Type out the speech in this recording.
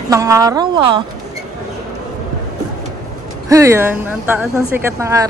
Ng araw ah. Ayan, ang taas ng sikat ng araw.